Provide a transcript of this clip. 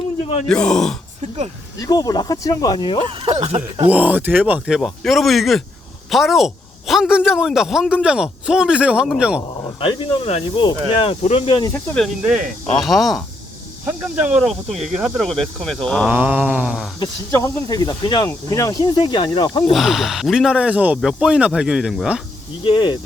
문제가 아니라 색깔 이거 뭐 라카칠한 거 아니에요? 와, 대박 대박. 여러분, 이게 바로 황금장어입니다. 황금장어. 소원 비세요, 황금장어. 알비노는 아니고 그냥 돌연변이 색소변인데 아하. 황금장어라고 보통 얘기를 하더라고요, 매스컴에서. 아. 근데 진짜 황금색이다. 그냥 흰색이 아니라 황금색이야. 우리나라에서 몇 번이나 발견이 된 거야? 이게.